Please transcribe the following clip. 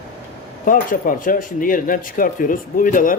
Parça parça şimdi yerinden çıkartıyoruz. Bu vidalar.